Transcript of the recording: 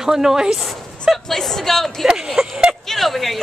Illinois. He's got places to go and people to meet. Get over here, you.